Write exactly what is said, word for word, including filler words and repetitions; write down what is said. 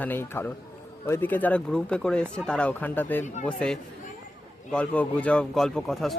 নেই কারোর। ওইদিকে যারা গ্রুপে করে এসছে তারা ওখানটাতে বসে গল্প গুজব, গল্প কথা।